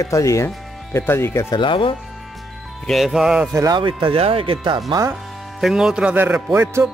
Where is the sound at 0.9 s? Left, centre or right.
Left.